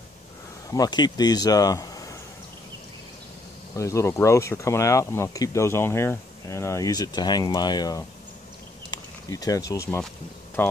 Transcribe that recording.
I'm going to keep these, where these little growths are coming out, I'm going to keep those on here and use it to hang my utensils, my tongs.